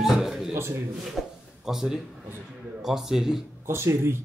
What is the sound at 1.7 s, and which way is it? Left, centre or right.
Speech, centre.